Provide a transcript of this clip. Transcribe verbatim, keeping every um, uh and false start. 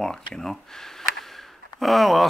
Walk, you know. Oh, well,